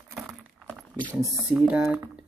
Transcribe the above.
You can see that.